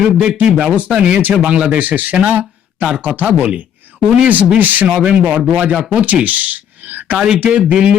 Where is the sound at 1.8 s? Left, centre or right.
Right.